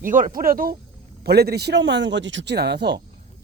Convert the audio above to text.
이걸 뿌려도 벌레들이 실험하는 거지 죽진 않아서.